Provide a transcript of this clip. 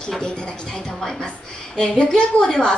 聴いていただきたいと思います。白夜行では。